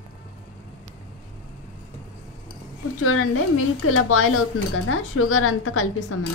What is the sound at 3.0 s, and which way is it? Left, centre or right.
A woman's voice, left.